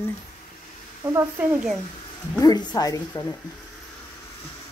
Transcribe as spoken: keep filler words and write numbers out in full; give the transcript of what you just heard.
What about Finnegan? Rudy's hiding from it.